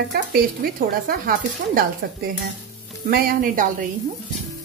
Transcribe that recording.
का पेस्ट भी थोड़ा सा हाफ स्पून डाल सकते हैं, मैं यहाँ नहीं डाल रही हूँ।